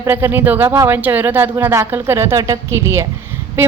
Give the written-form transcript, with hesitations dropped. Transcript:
प्रकरणी दोघा भावांच्या विरोधात गुन्हा दाखल करत अटक केली आहे.